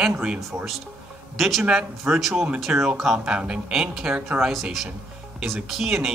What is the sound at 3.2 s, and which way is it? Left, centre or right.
Speech, centre.